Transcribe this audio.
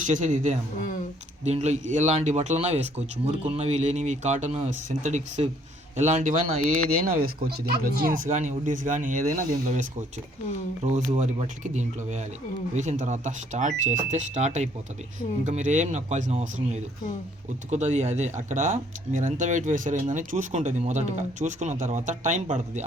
చేసేది ఇదే అమ్మ. దీంట్లో ఎలాంటి బట్టలన్నా వేసుకోవచ్చు, మురుకున్నవి లేనివి, కాటన్, సింథటిక్స్, ఎలాంటివైనా ఏదైనా వేసుకోవచ్చు. దీంట్లో జీన్స్ కానీ హుడ్డీస్ కానీ ఏదైనా దీంట్లో వేసుకోవచ్చు. రోజువారీ బట్టలకి దీంట్లో వేయాలి. వేసిన తర్వాత స్టార్ట్ చేస్తే స్టార్ట్ అయిపోతుంది. ఇంకా మీరు ఏం నొక్కాల్సిన అవసరం లేదు, ఉతుకుతుంది అదే. అక్కడ మీరు ఎంత వెయిట్ వేసారో ఏందని చూసుకుంటుంది మొదటగా. చూసుకున్న తర్వాత టైం పడుతుంది.